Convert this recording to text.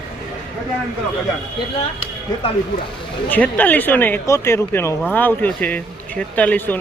ગજાનન કરો, ગજાનન. કેટલા? 46 પૂરા. 4671 રૂપિયાનો ભાવ થયો છે. 4600.